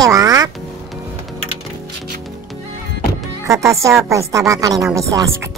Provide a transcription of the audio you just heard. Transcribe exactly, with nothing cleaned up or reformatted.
は今年オープンしたばかりのお店らしくて。